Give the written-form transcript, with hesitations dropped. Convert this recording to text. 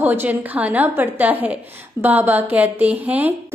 भोजन खाना पड़ता है। बाबा कहते हैं।